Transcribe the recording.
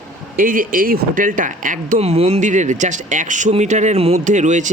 এই যে এই হোটেলটা একদম মন্দিরের জাস্ট 100 মিটারের মধ্যে রয়েছে।